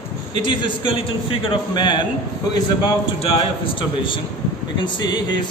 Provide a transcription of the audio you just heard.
It is a skeleton figure of man who is about to die of starvation. You can see he is